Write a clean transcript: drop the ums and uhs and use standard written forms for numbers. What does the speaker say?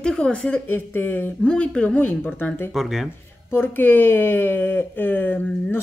Festejo va a ser muy, pero muy importante. ¿Por qué? Porque no.